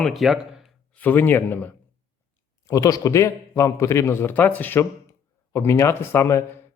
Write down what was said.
Як сувенірними. Отож, куди вам потрібно звертатися, щоб обміняти саме